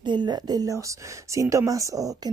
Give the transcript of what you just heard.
De los síntomas que